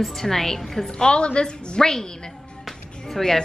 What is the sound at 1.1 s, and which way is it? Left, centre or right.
Speech, left.